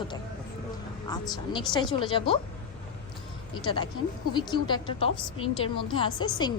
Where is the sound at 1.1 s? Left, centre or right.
Centre.